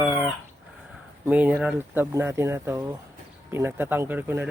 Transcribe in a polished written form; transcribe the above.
Mineral tub natin na to, pinagtatanggal ko na.